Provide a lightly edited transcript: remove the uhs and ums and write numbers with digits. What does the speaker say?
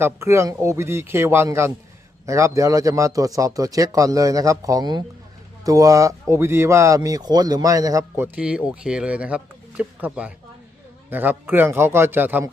กับเครื่อง OBD K1 กัน นะครับ เดี๋ยวเราจะมาตรวจสอบตรวจเช็คก่อนเลยนะครับ ของ ตัว OBD ว่ามีโค้ดหรือไม่นะครับ กดที่โอเคเลยนะครับจึ๊บเข้าไป นะครับ เครื่องเขาก็จะทำ